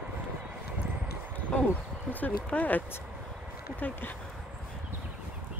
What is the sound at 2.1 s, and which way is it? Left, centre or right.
Speech, left.